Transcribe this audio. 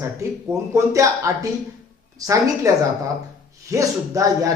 कोणकोणत्या अटी सांगितल्या जातात हे सुद्धा या.